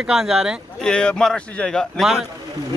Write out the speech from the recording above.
कहाँ जा रहे हैं? ये महाराष्ट्र जाएगा।